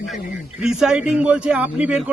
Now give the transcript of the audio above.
Presiding বলছে আপনি বের।